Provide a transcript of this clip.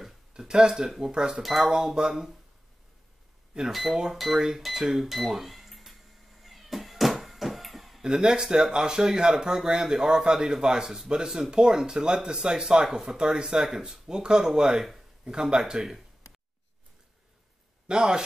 To test it, we'll press the power on button, enter 4, 3, 2, 1. In the next step, I'll show you how to program the RFID devices, but it's important to let the safe cycle for 30 seconds. We'll cut away and come back to you. Now I'll